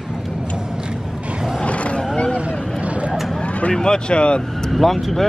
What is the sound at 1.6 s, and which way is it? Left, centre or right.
Vehicle, left.